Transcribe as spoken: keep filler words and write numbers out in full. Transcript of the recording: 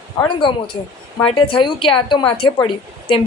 અણગમો થયો. માટે થયું કે આ તો માથે પડ્યું. તેમ.